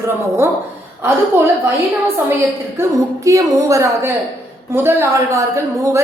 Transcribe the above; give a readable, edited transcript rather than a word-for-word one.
சொல்றோமோ அதுபோல வைணவ சமயத்திற்கு முக்கிய மூவராக முதல் ஆழ்வார்கள் மூவர்.